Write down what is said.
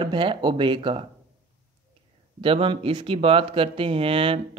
है ओबे का। जब हम इसकी बात करते हैं।